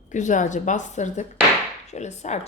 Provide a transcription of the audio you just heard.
Güzelce bastırdık. Şöyle sert.